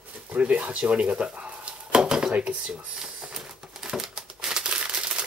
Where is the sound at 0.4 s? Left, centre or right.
Right.